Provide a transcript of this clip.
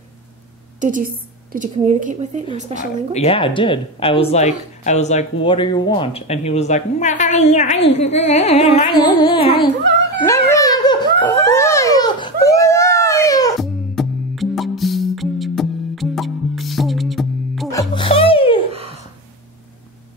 Did you communicate with it in our special language? Yeah, I did. I was like, what do you want? And he was like,